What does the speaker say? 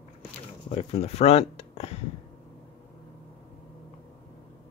Away from the front.